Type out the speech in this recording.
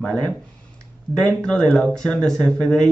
¿Vale? Dentro de la opción de CFDI